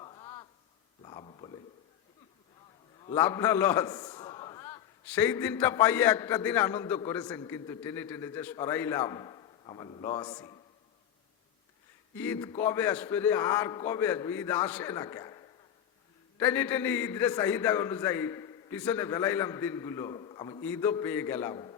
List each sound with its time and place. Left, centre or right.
0.0 s a sound: centre
3.2 s a man's voice: centre
12.1 s a man's voice: centre